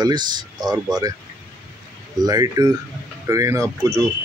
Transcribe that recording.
और 12 light train आपको जो।